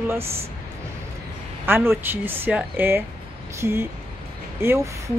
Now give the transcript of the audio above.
A notícia é que eu fui.